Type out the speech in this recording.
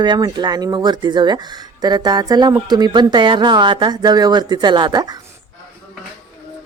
म्हटलं आणि मग वरती जाऊया. तर आता चला मग, तुम्ही पण तयार राहा, आता जाऊया वरती, चला आता.